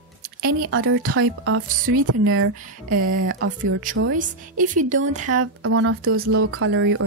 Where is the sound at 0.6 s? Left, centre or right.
Right.